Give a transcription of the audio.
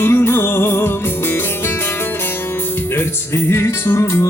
Turnam, dertli turnam.